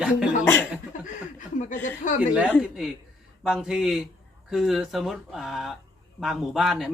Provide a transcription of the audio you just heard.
มันก็จะเพิ่ม กินแล้วกินอีก บางทีคือสมมติ บางหมู่บ้านเนี่ย